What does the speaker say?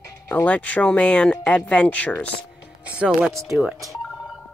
Electroman Adventures. So let's do it.